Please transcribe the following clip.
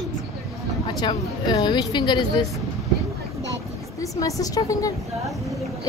Acha, which finger is this? That is this my sister finger?